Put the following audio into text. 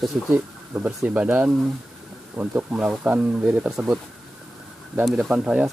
Suci, bebersih badan untuk melakukan wirid tersebut. Dan di depan saya